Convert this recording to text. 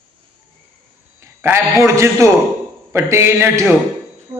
काय पुढची तू पट्टी नीट ठेव.